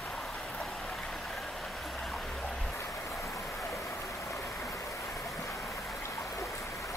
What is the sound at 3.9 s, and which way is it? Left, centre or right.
Stream, left.